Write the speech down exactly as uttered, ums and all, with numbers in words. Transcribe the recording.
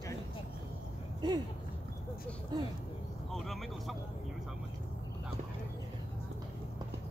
Ồ, nó mấy con sóc nhiều nó sợ mình.